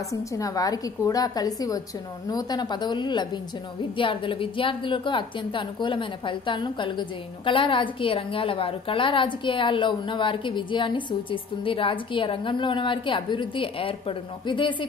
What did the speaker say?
ఆశించిన వారికి కూడా కలిసి వచ్చును. నూతన పదవులు లభించును. విద్యార్థులకు అత్యంత అనుకూలమైన ఫలితాలను కలుగజేయును. కళా రాజకీయ రంగాల వారు కళా రాజకీయాల్లో ఉన్న వారికి విజయాన్ని సూచిస్తుంది. రాజకీయ రంగంలో ఉన్న వారికి అభివృద్ధి ఏర్పడును. విదేశీ